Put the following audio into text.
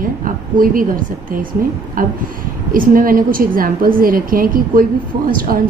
है, आप कोई भी कर सकते हैं इसमें। अब इसमें मैंने कुछ एग्जांपल्स दे रखे हैं कि कोई भी फर्स्ट।